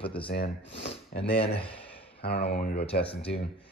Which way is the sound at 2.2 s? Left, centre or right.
Left.